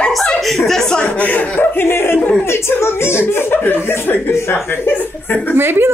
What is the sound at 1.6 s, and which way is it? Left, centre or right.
Speech, left.